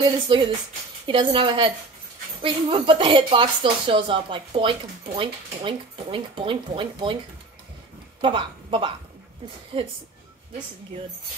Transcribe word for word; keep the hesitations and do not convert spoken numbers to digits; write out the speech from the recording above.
Look at this, look at this. He doesn't have a head. Wait, but the hitbox still shows up, like boink, boink, boink, boink, boink, boink, boink. Ba-ba, ba-ba. It's, this is good.